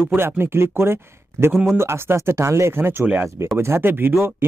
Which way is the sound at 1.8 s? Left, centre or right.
Right.